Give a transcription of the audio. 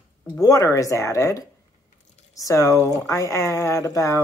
Water is added. So I add about